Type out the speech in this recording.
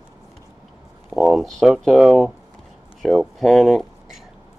Juan Soto, Joe Panik.